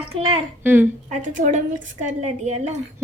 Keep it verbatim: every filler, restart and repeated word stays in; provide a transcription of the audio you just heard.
टाकणार. हम्म. आता थोडं मिक्स करणार याला.